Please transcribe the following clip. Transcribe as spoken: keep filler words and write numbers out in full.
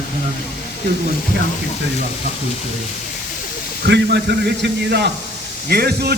저는 뜨거운 태양빛을 갖고 있어요. 그러지만 저는 외칩니다. 예수.